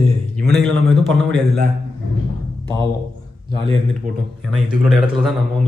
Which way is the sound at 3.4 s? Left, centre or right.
Centre.